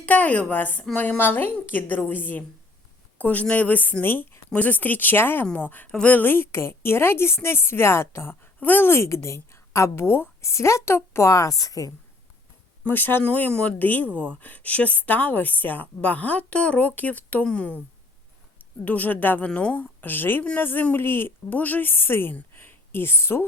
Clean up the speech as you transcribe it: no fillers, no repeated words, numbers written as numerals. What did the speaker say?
Вітаю вас, мої маленькі друзі! Кожної весни ми зустрічаємо велике і радісне свято Великдень або свято Пасхи. Ми шануємо диво, що сталося багато років тому. Дуже давно жив на землі Божий син Ісус.